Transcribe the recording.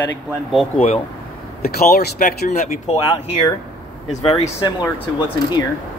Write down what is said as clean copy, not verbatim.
Blend bulk oil. The color spectrum that we pull out here is very similar to what's in here.